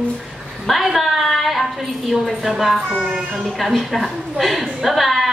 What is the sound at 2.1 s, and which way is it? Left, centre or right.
A woman's voice, centre.